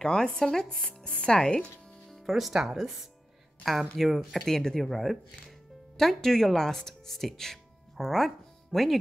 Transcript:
Guys, so let's say, for a starters, you're at the end of your row. Don't do your last stitch, all right? When you